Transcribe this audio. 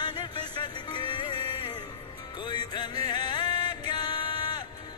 पे सदके कोई धन है क्या?